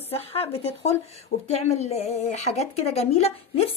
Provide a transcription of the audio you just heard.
الصحة بتدخل وبتعمل حاجات كده جميلة. نفسي.